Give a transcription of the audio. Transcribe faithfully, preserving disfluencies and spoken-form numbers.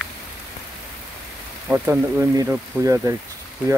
어떤 의미를 부여될지, 부여.